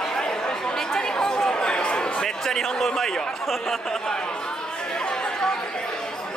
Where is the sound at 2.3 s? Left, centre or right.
Centre.